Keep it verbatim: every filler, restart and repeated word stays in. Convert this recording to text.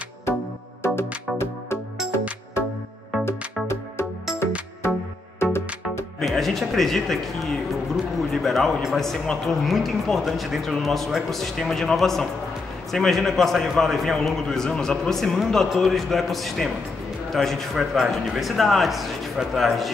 Bem, a gente acredita que o Grupo Liberal ele vai ser um ator muito importante dentro do nosso ecossistema de inovação. Você imagina que o Açaí Valley vem ao longo dos anos aproximando atores do ecossistema. Então a gente foi atrás de universidades, a gente foi atrás de